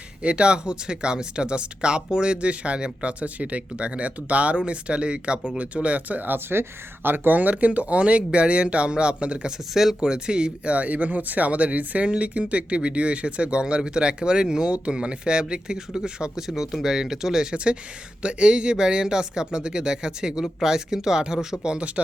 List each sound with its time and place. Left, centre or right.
0.2 s speech: right
6.3 s speech: right
7.3 s speech: right